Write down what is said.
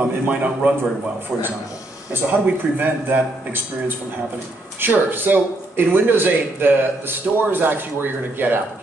It might not run very well, for example. And so how do we prevent that experience from happening? Sure. So in Windows 8, the store is actually where you're going to get applications.